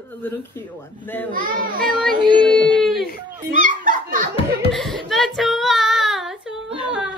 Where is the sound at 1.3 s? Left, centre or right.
Right.